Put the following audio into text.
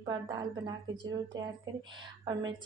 बार दाल बना के ज़रूर तैयार करें और मिर्ची।